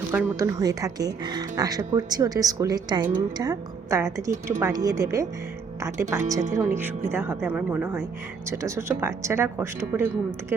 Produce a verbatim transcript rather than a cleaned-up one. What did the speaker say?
ঢোকার মতন হয়ে থাকে। আশা করছি ওদের স্কুলের টাইমিংটা খুব তাড়াতাড়ি একটু বাড়িয়ে দেবে, তাতে বাচ্চাদের অনেক সুবিধা হবে আমার মনে হয়। ছোটো ছোটো বাচ্চারা কষ্ট করে ঘুম থেকে।